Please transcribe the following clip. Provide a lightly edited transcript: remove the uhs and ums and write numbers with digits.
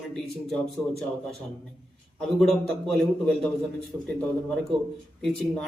Teaching jobs వచ్చే అవకాశాలు ఉన్నాయి. అవి కూడా తక్కువ లేవు. 12,000 నుంచి 15,000 వరకు టీచింగ్.